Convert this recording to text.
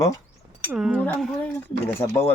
Mura ang gulay lang. Ginasabawan.